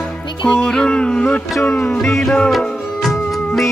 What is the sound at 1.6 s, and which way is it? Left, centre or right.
Music, left.